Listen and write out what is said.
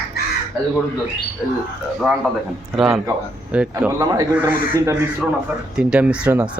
এই যে গরুর দুধ, এই যে রানটা দেখেন। Run, red cow. আমি বললাম না, এই গরুটার মধ্যে তিনটা মিশ্রণ আছে। তিনটা মিশ্রণ আছে।